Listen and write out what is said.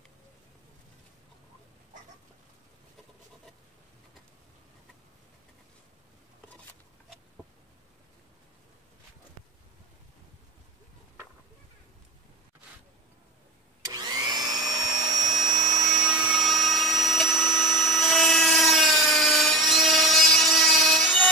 (no speech)